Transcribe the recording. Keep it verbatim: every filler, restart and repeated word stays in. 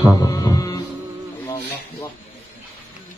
Subhanallah.